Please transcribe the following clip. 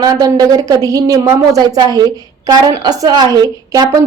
दंडघेर कधीही निम्मा मोजायचा आहे, कारण असं आहे की आपण.